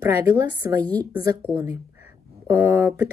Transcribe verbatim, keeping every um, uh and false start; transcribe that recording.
Правила, свои законы.